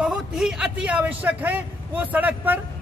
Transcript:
बहुत ही अति आवश्यक है, वो सड़क पर।